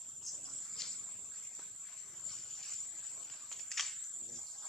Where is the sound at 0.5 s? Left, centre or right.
Centre.